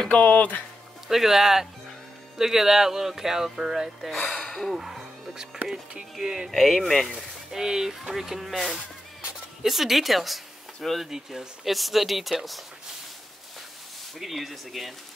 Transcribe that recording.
Gold. Look at that. Look at that little caliper right there. Ooh, looks pretty good. Amen. Hey, freaking man. It's the details. It's really the details. It's the details. We could use this again.